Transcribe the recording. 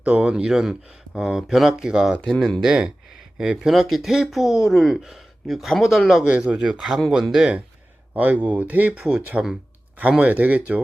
이런 변압기가 됐는데, 변압기 테이프를 감아달라고 해서 간 건데, 아이고 테이프 참 감아야 되겠죠.